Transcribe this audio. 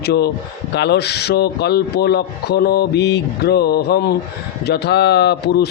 কালস্য কল্পলক্ষণ বিগ্রহম যথা।